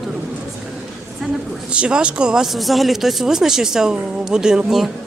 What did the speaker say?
Це не просто. Чи важко у вас взагалі хтось визначився в будинку? Ні.